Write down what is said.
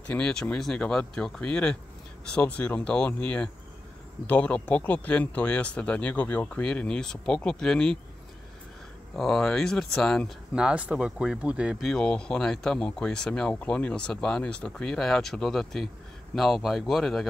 Nećemo iz njega vaditi okvire, s obzirom da on nije dobro poklopljen, to jeste da njegovi okviri nisu poklopljeni. Izvrcan nastavak koji bude bio onaj tamo koji sam ja uklonio sa 12 okvira, ja ću dodati na ovaj gore da ga